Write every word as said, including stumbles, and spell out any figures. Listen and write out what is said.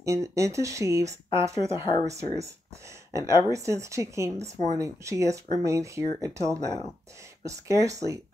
in, into sheaves after the harvesters, and ever since she came this morning she has remained here until now. It was scarcely.